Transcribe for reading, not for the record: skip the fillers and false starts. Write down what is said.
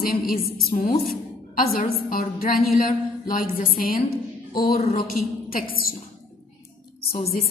Them is smooth, others are granular like the sand or rocky texture. So this